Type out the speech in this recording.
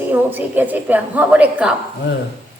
46 47 48 ฮอดบ่ได้กลับ เออ